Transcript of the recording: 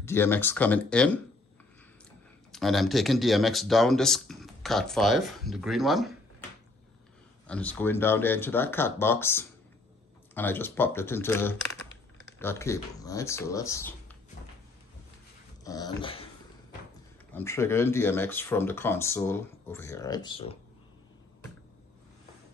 DMX coming in, and I'm taking DMX down this Cat5, the green one, and it's going down there into that cat box, and I just popped it into that cable, right? So that's, and I'm triggering DMX from the console over here, right? So.